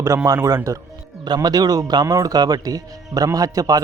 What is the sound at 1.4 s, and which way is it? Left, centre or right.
A man's voice, right.